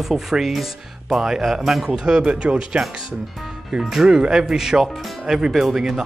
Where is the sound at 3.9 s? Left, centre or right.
Centre.